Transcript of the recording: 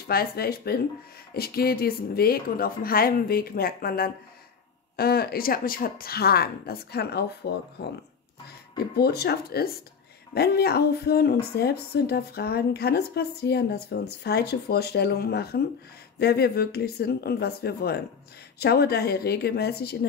Ich weiß, wer ich bin. Ich gehe diesen Weg und auf dem halben Weg merkt man dann, ich habe mich vertan. Das kann auch vorkommen. Die Botschaft ist, wenn wir aufhören, uns selbst zu hinterfragen, kann es passieren, dass wir uns falsche Vorstellungen machen, wer wir wirklich sind und was wir wollen. Schaue daher regelmäßig in